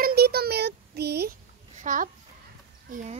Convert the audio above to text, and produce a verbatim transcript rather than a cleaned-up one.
Meron dito milk tea shop. Ayan.